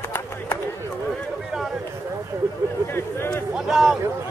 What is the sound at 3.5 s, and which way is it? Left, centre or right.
Speech, centre.